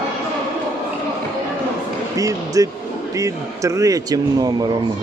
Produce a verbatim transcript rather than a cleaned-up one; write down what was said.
Під, під третім номером.